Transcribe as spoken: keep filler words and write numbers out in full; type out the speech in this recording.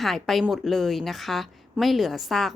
หายไปหมดเลยนะคะ ไม่เหลือซาก